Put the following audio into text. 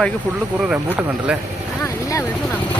Full കുറേ rambutan കണ്ടല്ലേ? ആ, എല്ലാവർക്കും.